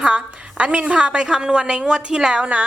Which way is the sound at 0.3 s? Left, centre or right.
Centre.